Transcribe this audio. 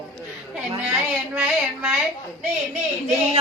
เห็นไหม เห็นไหม เห็นไหม นี่ นี่ นี่